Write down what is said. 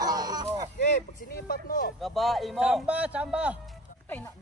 Okay, pag sinipat mo. Gabae mo. Chamba, chamba. Ay na.